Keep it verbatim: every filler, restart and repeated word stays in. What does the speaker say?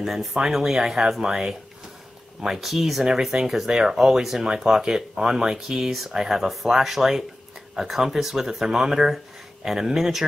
And then finally I have my my keys and everything, because they are always in my pocket. On my keys I have a flashlight, a compass with a thermometer, and a miniature.